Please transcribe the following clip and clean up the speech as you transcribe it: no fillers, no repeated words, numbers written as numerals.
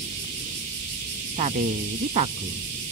食べりパク。